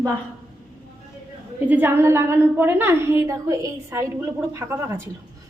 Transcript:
বাহ, এই যে জানলা লাগানোর পরে না, এই দেখো এই সাইডগুলো পুরো ফাঁকা ফাঁকা ছিল।